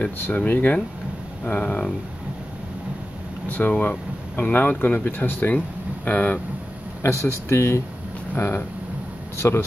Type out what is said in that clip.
It's me again. I'm now going to be testing SSD solid.